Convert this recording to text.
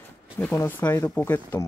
で、このサイドポケットも。